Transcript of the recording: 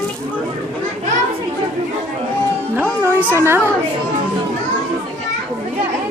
No, no hizo nada.